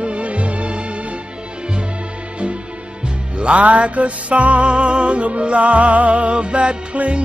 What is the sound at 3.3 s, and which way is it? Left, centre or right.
Music, right.